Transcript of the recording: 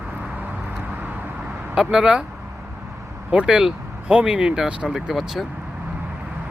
আপনারা hotel home in international দেখতে পাচ্ছেন।